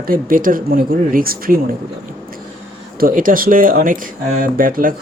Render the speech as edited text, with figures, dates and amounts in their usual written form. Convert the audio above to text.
Better মনে করি, risk free মনে করি আমি। তো এটা আসলে অনেক ব্যাড লাক।